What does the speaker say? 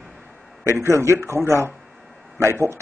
เป็นเครื่องยึดของเรา ในภพ